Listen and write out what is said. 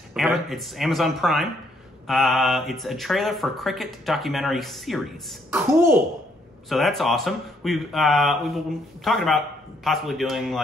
Okay. It's Amazon Prime. It's a trailer for cricket documentary series. Cool. So that's awesome. We've been talking about possibly doing